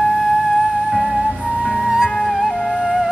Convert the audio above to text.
(no speech)